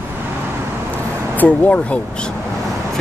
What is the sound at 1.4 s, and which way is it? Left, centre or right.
Speech, centre.